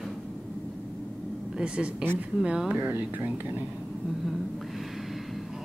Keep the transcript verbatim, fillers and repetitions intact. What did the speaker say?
This is Enfamil. Barely drink any. Mm-hmm.